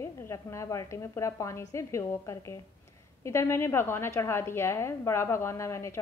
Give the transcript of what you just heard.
रखना है बाल्टी में पूरा पानी से भिगो करके। इधर मैंने भगोना चढ़ा दिया है, बड़ा भगोना मैंने।